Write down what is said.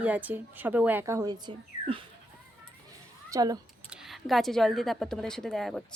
আছে, সবে ও একা হয়েছে। চলো গাছে জল দিয়ে তারপর তোমাদের সাথে দেখা করছি।